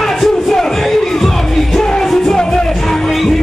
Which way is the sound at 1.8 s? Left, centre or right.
Centre.